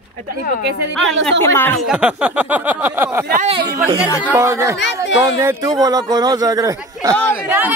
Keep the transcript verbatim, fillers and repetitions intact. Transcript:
¿Y por qué se dirige a los ojos marica? Con, con el tubo lo conoce, creo.